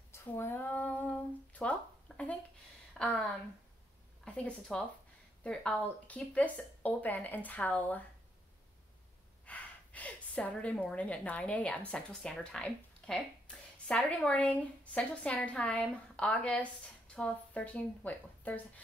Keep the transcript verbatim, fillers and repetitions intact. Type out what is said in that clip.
twelve, twelve, I think. Um, I think it's the twelfth. There, I'll keep this open until Saturday morning at nine A M Central Standard Time, okay? Saturday morning, Central Standard Time, August twelfth, thirteenth, wait, Thursday.